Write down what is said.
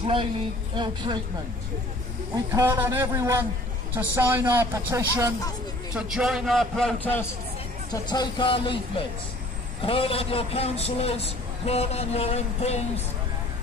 Israeli ill treatment. We call on everyone to sign our petition, to join our protest, to take our leaflets. Call on your councillors, call on your MPs.